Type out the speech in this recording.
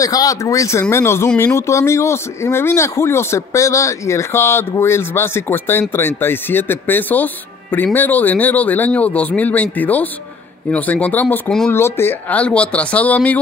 Hot Wheels en menos de un minuto, amigos. Y me vine a Julio Cepeda y el Hot Wheels básico está en 37 pesos. 1 de enero del año 2022. Y nos encontramos con un lote algo atrasado, amigos.